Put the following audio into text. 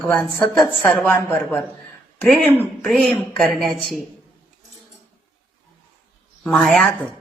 भगवान सतत सर्वांबरोबर प्रेम प्रेम करण्याची मायाद.